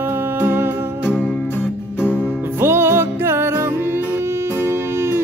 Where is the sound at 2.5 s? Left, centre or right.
Right.